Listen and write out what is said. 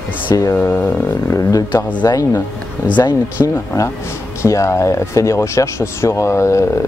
C'est le docteur Zain Kim, voilà, qui a fait des recherches sur